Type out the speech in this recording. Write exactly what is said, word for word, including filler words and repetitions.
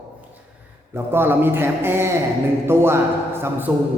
แล้วก็เรามีแถมแอร์หนึ่งตัวซัมซุง.